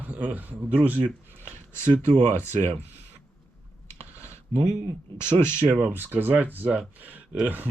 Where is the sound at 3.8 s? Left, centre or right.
Left.